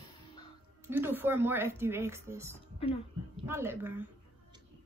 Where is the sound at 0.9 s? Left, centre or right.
Centre.